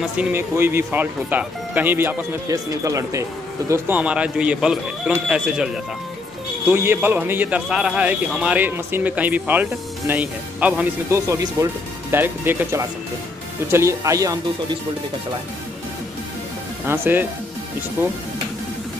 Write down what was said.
Machine में कोई भी फॉल्ट होता, कहीं भी आपस में फेस न्यूट्रल लड़ते, तो दोस्तों हमारा जो ये बल्ब है तुरंत ऐसे जल जाता। तो ये बल्ब हमें ये दर्शा रहा है कि हमारे मशीन में कहीं भी फॉल्ट नहीं है। अब हम इसमें 220 वोल्ट डायरेक्ट देकर चला सकते हैं। तो चलिए आइए हम 220 वोल्ट देकर चलाएं। यहाँ से इसको।